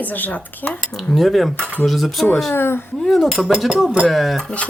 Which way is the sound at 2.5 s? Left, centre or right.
Left.